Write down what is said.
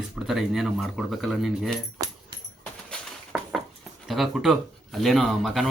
ಬಿಡ್ತಾರೆ, ಇನ್ನೇನೋ ಮಾಡ್ಕೊಡ್ಬೇಕಲ್ಲ ನಿನಗೆ. ತಗ ಕುಟು, ಅಲ್ಲೇನೋ ಮಕ.